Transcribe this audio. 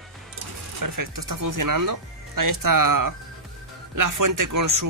Perfecto, está funcionando. Ahí está la fuente con su